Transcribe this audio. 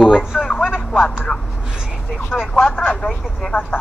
Comenzó el jueves 4, sí, del jueves 4 al 23 va a estar.